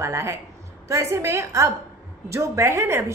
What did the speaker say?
वाला है। तो ऐसे में अब जो बहन है।